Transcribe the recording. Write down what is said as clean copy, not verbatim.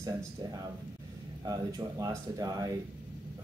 Sense to have the joint last to die.